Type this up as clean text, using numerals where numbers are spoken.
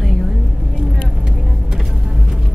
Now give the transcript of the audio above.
Ayun. Yun nga.